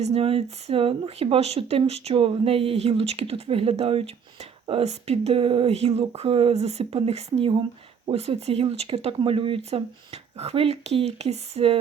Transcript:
Відрізняється, ну, хіба що тим, що в неї гілочки тут виглядають з-під гілок, засипаних снігом. Ось оці гілочки так малюються. Хвильки якісь.